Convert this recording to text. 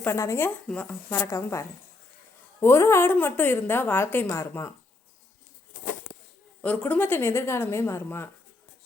பண்ணாதீங்க, மறக்காமல் பாருங்கள். ஒரு ஆடு மட்டும் இருந்தால் வாழ்க்கை மாறுமா? ஒரு குடும்பத்தின் எதிர்காலமே மாறுமா?